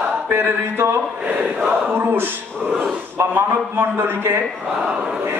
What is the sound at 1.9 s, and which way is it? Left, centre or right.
Speech, right.